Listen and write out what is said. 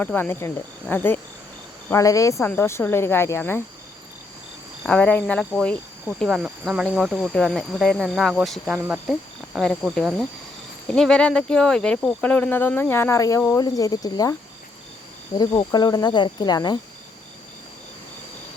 വന്നിട്ടുണ്ട്. അത് വളരെ സന്തോഷമുള്ളൊരു കാര്യമാണ്. അവരെ ഇന്നലെ പോയി കൂട്ടി വന്നു, നമ്മളിങ്ങോട്ട് കൂട്ടി വന്ന് ഇവിടെ നിന്ന് ആഘോഷിക്കാമെന്ന് പറഞ്ഞിട്ട് അവരെ കൂട്ടി വന്ന്. പിന്നെ ഇവരെന്തൊക്കെയോ ഇവർ പൂക്കളിടുന്നതൊന്നും ഞാൻ അറിയുക പോലും ചെയ്തിട്ടില്ല. ഇവർ പൂക്കളിടുന്ന തിരക്കിലാണ്.